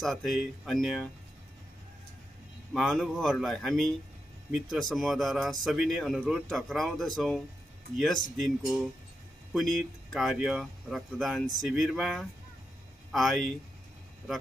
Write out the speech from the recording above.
साथै अन्य महानुभावहरूलाई हामी मित्र समूहद्वारा सविनय अनुरोध टक्राउँदछौँ, यस दिनको पुनित कार्य रक्तदान शिविरमा आई।